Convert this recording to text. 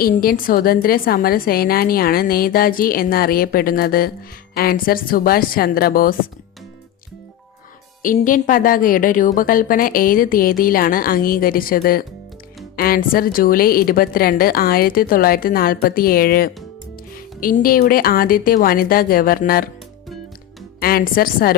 Indian സ്വാതന്ത്ര്യ സമര സേനാനിയാണ് നേതാജി എന്നറിയപ്പെടുന്നത്? ആൻസർ സുഭാഷ് ചന്ദ്രബോസ്. ഇന്ത്യൻ പതാകയുടെ രൂപകൽപ്പന ഏത് തീയതിയിലാണ് അംഗീകരിച്ചത്? Answer July 22, 1947. ഇന്ത്യയുടെ ആദ്യത്തെ വനിതാ ഗവർണർ? ആൻസർ.